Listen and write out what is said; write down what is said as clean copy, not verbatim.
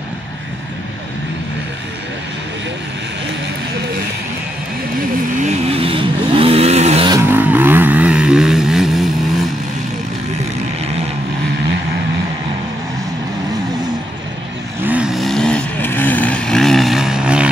(no speech)